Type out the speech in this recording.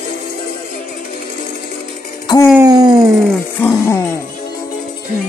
Kung Fu.